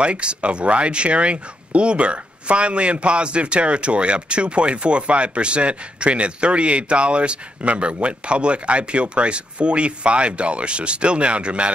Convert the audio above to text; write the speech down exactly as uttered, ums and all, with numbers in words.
Likes of ride sharing, Uber finally in positive territory, up two point four five percent, trading at thirty-eight dollars. Remember, went public, I P O price forty-five dollars, so still down dramatically.